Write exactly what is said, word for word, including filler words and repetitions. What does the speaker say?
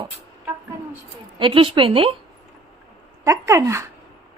ఎట్లా ఊసిపోయింది? టక్కనా?